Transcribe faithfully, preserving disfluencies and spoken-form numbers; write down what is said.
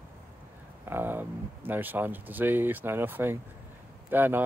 Um, no signs of disease, no nothing. They're nice.